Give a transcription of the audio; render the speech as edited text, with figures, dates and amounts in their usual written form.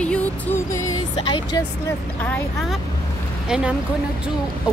YouTubers, I just left IHOP and I'm gonna do a